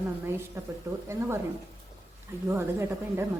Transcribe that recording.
നന്നായി ഇഷ്ടപ്പെട്ടു എന്ന് പറഞ്ഞു. അയ്യോ, അത് കേട്ടപ്പോൾ എന്റെ